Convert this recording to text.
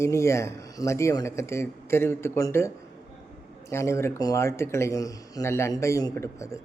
இனிய மதிய வணக்கத்தை தெரிவித்துக்கொண்டு அனைவருக்கும் வாழ்த்துக்களையும் நல்ல அன்பையும் கொடுப்பது.